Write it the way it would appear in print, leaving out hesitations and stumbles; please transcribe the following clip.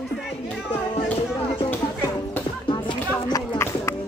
Arráncame la.